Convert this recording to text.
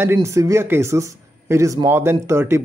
And in severe cases, it is more than 30.